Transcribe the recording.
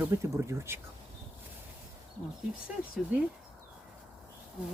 Робити бордюрчик. От, і все сюди.